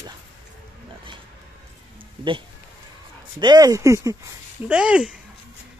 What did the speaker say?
They they they.